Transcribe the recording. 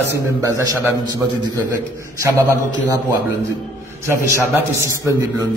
Se menm baz la, Shabba vin sipòte D-Perfect. Shabba pa gen okenn rapò a Blondedy. Sa fè Shabba te sispann de Blondedy.